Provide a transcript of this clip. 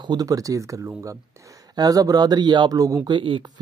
खुद परचेज़ कर लूँगा। एज अ ब्रादर ये आप लोगों के एक।